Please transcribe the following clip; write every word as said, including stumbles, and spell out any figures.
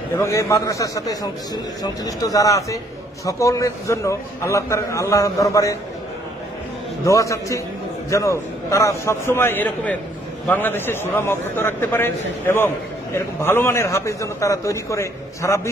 এবং এই মাদ্রাসার সাথে সংশ্লিষ্ট যারা আছে সকলের জন্য আল্লাহ তার আল্লাহর দরবারে দোয়া চাচ্ছি যেন তারা সবসময় এরকমের বাংলাদেশের সুনাম অক্ষত রাখতে পারে এবং এরকম ভালো মানের হাফেজ যেন তারা তৈরি করে সারা।